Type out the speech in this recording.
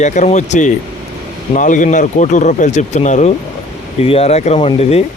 ఎకరం వచ్చి 4.5 కోట్ల రూపాయలు చెప్తున్నారు. ఇది అరెకరం అండి. ఇది.